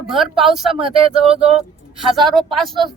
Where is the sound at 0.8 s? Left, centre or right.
Right.